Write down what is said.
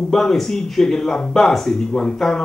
Cubano esige che la base di Guantanamo.